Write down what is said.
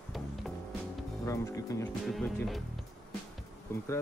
Рамочки, звісно, підбиті конкретно.